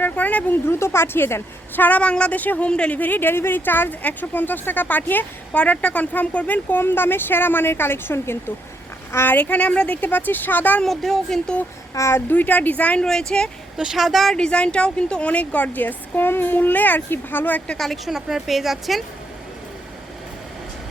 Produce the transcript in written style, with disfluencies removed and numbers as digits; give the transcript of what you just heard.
করেন এবং দ্রুত পাঠিয়ে দেন। সারা বাংলাদেশে home delivery, delivery charge 150 টাকা পাঠিয়ে অর্ডারটা কনফার্ম করবেন। কম দামে সেরা মানের কালেকশন কিন্তু। আর এখানে আমরা দেখতে পাচ্ছি সাদার মধ্যেও কিন্তু দুইটা ডিজাইন রয়েছে। তো সাদার ডিজাইনটাও কিন্তু অনেক গর্জিয়াস, কম মূল্যে আর কি ভালো একটা কালেকশন আপনারা পেয়ে যাচ্ছেন।